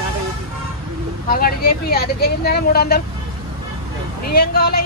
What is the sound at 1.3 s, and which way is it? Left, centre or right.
Speech, left.